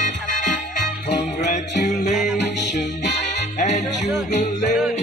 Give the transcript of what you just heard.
Congratulations and jubilation.